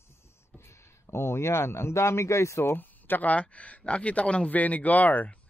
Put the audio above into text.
Oh, yan. Ang dami guys, oh. Tsaka, nakita ko ng vinegar.